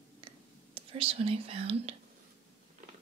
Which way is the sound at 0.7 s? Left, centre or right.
Right.